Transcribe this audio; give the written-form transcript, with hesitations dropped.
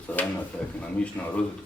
Соціального та економічного розвитку.